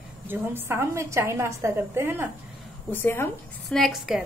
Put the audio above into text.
जो हम शाम में चाय नाश्ता करते हैं ना, उसे हम स्नैक्स कहते हैं।